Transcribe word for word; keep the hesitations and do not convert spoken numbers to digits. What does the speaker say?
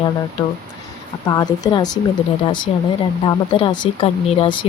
കേട്ടോ. അപ്പോൾ ആദ്യത്തെ രാശി മിഥുന രാശിയാണ്. രണ്ടാമത്തെ രാശി കന്നി രാശി.